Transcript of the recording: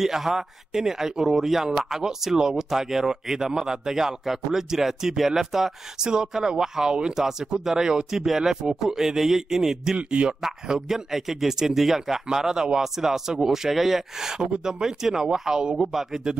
Ahaa in ay ururiyaan lacago si loogu taageero ciidamada dagaalka kula jira TPLF-ta. Sidoo kale waxa uu intaasi ku daray oo TPLF uu ku eedeeyey inay dil iyo dhac xooggan ay ka geysteen deegaanka Axmaarada, waa sida isagu uu sheegay. Ugu dambayntiina waxa uu ugu baaqay.